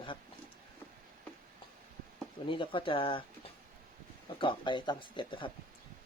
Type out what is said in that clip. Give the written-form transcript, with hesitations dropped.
นะครับ ตัวนี้เราก็จะ ประกอบไปตาม step นะครับ